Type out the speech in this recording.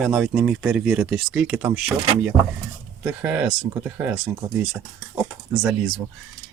Я навіть не міг перевірити, скільки там, що там є. Тихесенько, тихесенько, дивіться. Оп, залізло.